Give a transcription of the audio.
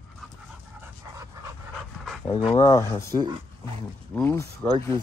I ain't gonna lie, her shit loose like it's.